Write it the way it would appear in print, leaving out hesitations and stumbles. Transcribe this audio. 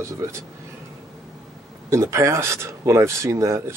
Of it. In the past, when I've seen that, it's